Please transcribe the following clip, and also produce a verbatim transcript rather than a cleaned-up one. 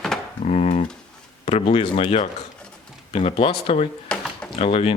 М, Приблизно як пінопластовий, але він